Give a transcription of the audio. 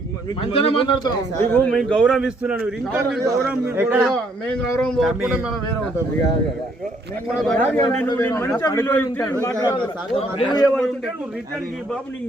మంచిగానే మాట్లాడుతున్నాం. మీకు మేము గౌరవం ఇస్తున్నాను, ఇంకా మీరు గౌరవం మీరు మేము గౌరవం పోగొట్టుకుంటే మనం వేరే ఉంటుంది. మేము కూడా గౌరవం నేను మంచిగా విలువ ఇస్తే మాట్లాడుతా. నువ్వు ఏమైనా ఉంటే నువ్వు రిటర్న్ బాబు నీకు.